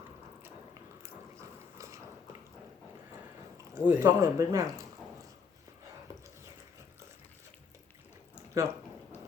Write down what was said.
โอ้ย สองเหลี่ยมเป็นแม่ เดี๋ยว